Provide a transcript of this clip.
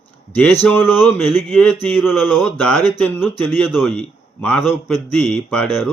దేశంలో మెలిగే తీరులలో దారి తెన్ను తెలియదోయి. మాధవ్ పెద్ది పాడారు.